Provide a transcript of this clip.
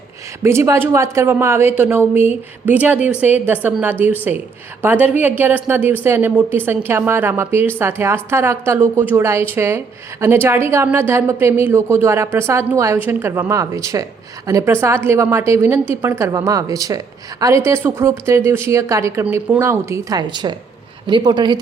બીજી બાજુ વાત કરવામાં આવે તો નવમી બીજા દિવસે, દસમના દિવસે, ભાદરવી અગિયારસના દિવસે અને મોટી સંખ્યામાં રામાપીર સાથે આસ્થા રાખતા લોકો જોડાય છે અને જાડી ગામના ધર્મપ્રેમી લોકો દ્વારા પ્રસાદનું આયોજન કરવામાં આવે છે અને પ્રસાદ લેવા માટે વિનંતી પણ કરવામાં આવે છે. આ રીતે સુખરૂપ ત્રિદિવસીય કાર્યક્રમની પૂર્ણાહુતિ થાય છે. રિપોર્ટર.